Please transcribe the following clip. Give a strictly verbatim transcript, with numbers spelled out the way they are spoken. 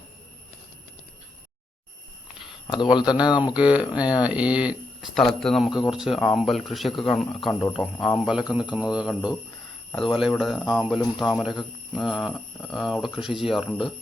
അതുപോലെ തന്നെ നമുക്ക് ഈ സ്ഥലത്ത് നമുക്ക് കുറച്ച് ആമ്പൽ കൃഷിയൊക്കെ കണ്ടു കേട്ടോ. ആമ്പലൊക്കെ നിൽക്കുന്നത് കണ്ടു. അതുപോലെ ഇവിടെ ആമ്പലും താമരയൊക്കെ അവിടെ കൃഷി ചെയ്യാറുണ്ട്.